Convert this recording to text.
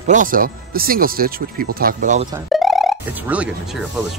But also the single stitch, which people talk about all the time. It's really good material. Feel this.